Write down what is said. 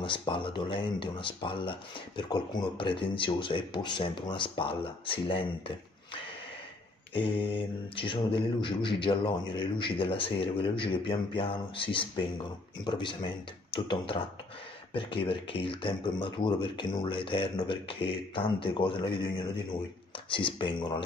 Una spalla dolente, una spalla per qualcuno pretenziosa, è pur sempre una spalla silente. E ci sono delle luci, luci giallognole, le luci della sera, quelle luci che pian piano si spengono improvvisamente, tutto a un tratto. Perché? Perché il tempo è maturo, perché nulla è eterno, perché tante cose nella vita di ognuno di noi si spengono.